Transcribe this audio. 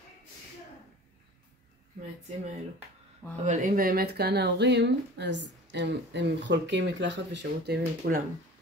מהעצים האלו. וואו. אבל אם באמת כאן ההורים, אז הם חולקים מקלחת ושירותים עם כולם.